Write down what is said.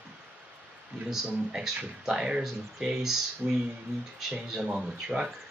Even some extra tires in case we need to change them on the truck.